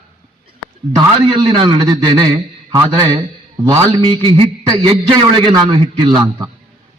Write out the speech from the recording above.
ದಾರಿಯಲ್ಲಿ ನಾನು ನಡೆದಿದ್ದೇನೆ, ಆದರೆ ವಾಲ್ಮೀಕಿ ಹಿಟ್ಟ ಹೆಜ್ಜೆಯೊಳಗೆ ನಾನು ಹಿಟ್ಟಿಲ್ಲ ಅಂತ.